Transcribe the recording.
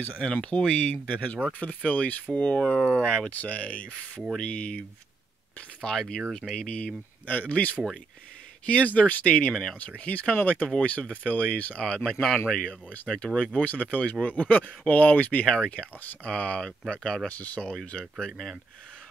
Is an employee that has worked for the Phillies for, I would say, 45 years, maybe, at least 40. He is their stadium announcer. He's kind of like the voice of the Phillies, like non-radio voice. Like the voice of the Phillies will always be Harry Kalas. God rest his soul. He was a great man.